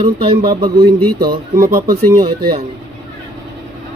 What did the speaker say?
Meron tayong babaguhin dito. Kung mapapansin nyo, ito yan.